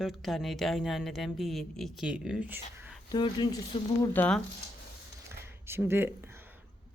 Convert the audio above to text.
4 taneydi aynı anneden. 1, 2, 3. Dördüncüsü burada. Şimdi.